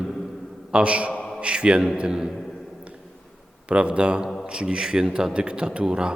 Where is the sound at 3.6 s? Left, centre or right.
Right.